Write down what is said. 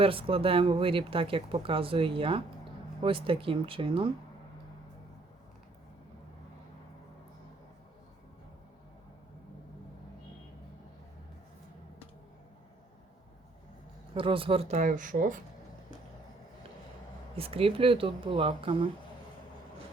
Тепер складаємо виріб так, як показую я, ось таким чином. Розгортаю шов і скріплюю тут булавками.